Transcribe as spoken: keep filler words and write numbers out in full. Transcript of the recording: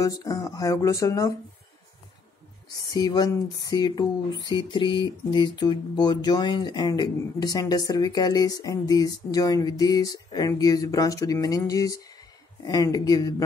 Uh, hyoglossal nerve, C one, C two, C three, these two both join and descendus cervicalis, and these join with these and gives branch to the meninges and gives branch.